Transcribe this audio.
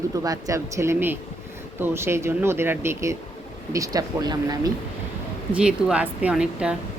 দুটো বাচ্চা ছেলে মেয়ে, তো সেই জন্য ওদের আর ডেকে ডিস্টার্ব করলাম না আমি, যেহেতু আসতে অনেকটা।